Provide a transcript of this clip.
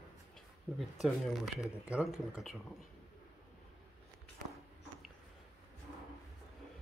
البيت الثاني مشاهدينا الكرام كما كتشوفوا.